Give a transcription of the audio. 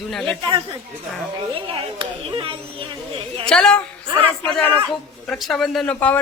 જુનાગઢ. ચલો, સરસ મજાનો ખૂબ રક્ષાબંધનનો પાવન.